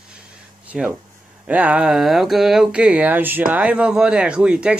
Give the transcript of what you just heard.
Zo. Ja, oké, als je hij wil worden en goede tekst.